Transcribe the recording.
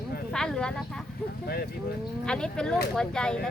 ฟ้าเหลือนะคะ อันนี้เป็นรูปหัวใจนะ